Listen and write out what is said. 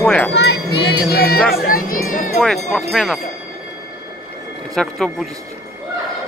Двое. Так, двое спортсменов. Итак, кто будет?